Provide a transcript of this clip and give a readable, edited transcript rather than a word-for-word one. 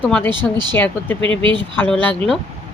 তোমাদের সঙ্গে শেয়ার করতে পেরে বেশ ভালো লাগলো।